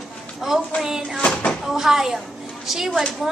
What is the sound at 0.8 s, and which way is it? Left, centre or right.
Speech, centre.